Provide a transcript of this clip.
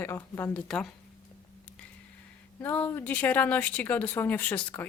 O, bandyta. No, dzisiaj rano ścigał dosłownie wszystko.